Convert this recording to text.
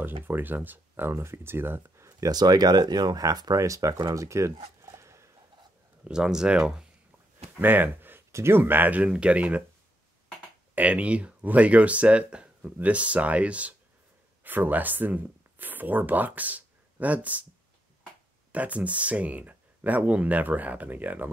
$4.40. I don't know if you can see that. Yeah, so I got it, you know, half price back when I was a kid. It was on sale. Man, could you imagine getting any Lego set this size for less than $4? That's insane. That will never happen again.